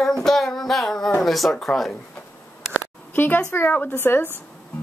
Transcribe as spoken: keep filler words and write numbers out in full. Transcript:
And they start crying. Can you guys figure out what this is?